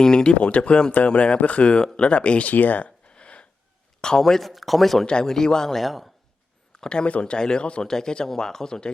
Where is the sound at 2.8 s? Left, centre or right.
Left.